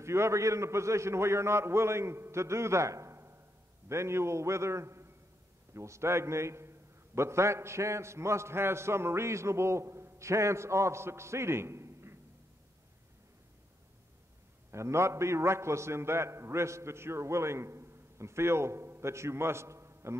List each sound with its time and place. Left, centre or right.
0.0 s a man's voice: right
14.7 s a man's voice: right